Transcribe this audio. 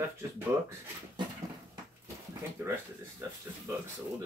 Just books. I think the rest of this stuff's just books, so we'll just